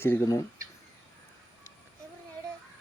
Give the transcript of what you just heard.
വെച്ചിരിക്കുന്നു.